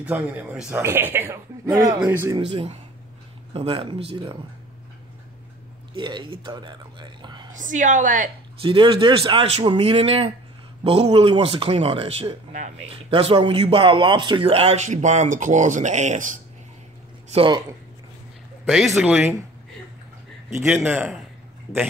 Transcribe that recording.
Tongue in there. Let me see. Let me see. Let me see. Oh, that. Let me see that one. Yeah, you throw that away. See all that? See, there's actual meat in there, but who really wants to clean all that shit? Not me. That's why when you buy a lobster, you're actually buying the claws and the ass. So basically, you're getting the